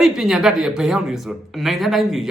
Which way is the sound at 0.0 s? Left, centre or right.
Centre.